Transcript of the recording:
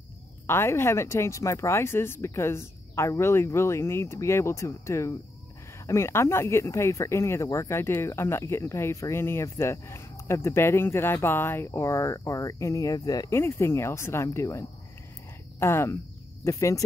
I haven't changed my prices because I really, really need to be able to I mean, I'm not getting paid for any of the work I do. I'm not getting paid for any of the bedding that I buy or any of the anything else that I'm doing. The fencing.